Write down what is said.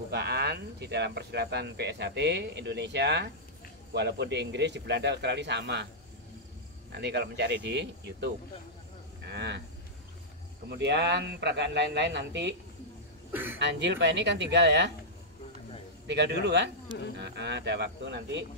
Pembukaan di dalam persilatan PSHT Indonesia, walaupun di Inggris, di Belanda, Australia sama. Nanti kalau mencari di YouTube. Nah, kemudian peragaan lain-lain nanti Anjil Pak ini kan tinggal ya, tinggal dulu kan. Nah, ada waktu nanti.